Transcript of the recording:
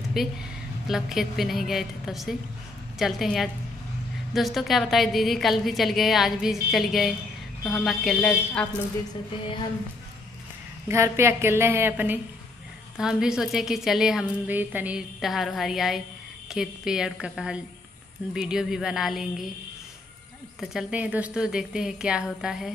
पे, मतलब खेत पे नहीं गए थे तब से। चलते हैं आज। दोस्तों क्या बताए, दीदी कल भी चल गए, आज भी चल गए, तो हम अकेले, आप लोग देख सकते हैं हम घर पे अकेले हैं अपने। तो हम भी सोचे कि चले हम भी तनी टहर वहर आए खेत पे और का कहल वीडियो भी बना लेंगे। तो चलते हैं दोस्तों, देखते हैं क्या होता है।